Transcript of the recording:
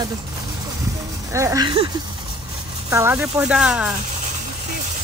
É. Tá lá depois da...